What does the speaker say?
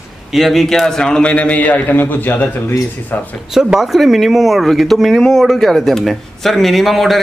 ये अभी क्या श्रावण महीने में ये आइटम है कुछ ज़्यादा चल रही है इस हिसाब से। सर बात करें मिनिमम ऑर्डर की, तो मिनिमम ऑर्डर क्या रहते हैं अपने? Sir minimum order.